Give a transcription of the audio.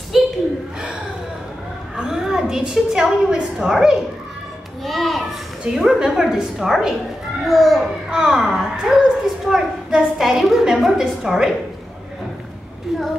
Sleeping. Ah, did she tell you a story? Yes. Do you remember the story? No. Ah, tell us the story. Does Teddy remember the story? No.